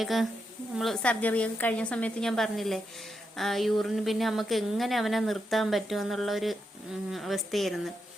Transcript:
നമ്മൾ സർജറിയൊക്കെ കഴിഞ്ഞ സമയത്ത് ഞാൻ പറഞ്ഞില്ലേ, യൂറിന് പിന്നെ നമുക്ക് എങ്ങനെ അവനെ നിർത്താൻ പറ്റുമെന്നുള്ളൊരു അവസ്ഥയായിരുന്നു.